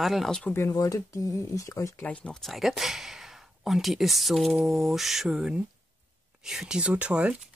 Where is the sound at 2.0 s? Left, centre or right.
Centre.